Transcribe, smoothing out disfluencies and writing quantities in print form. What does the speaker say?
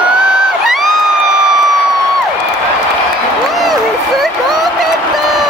すごかった。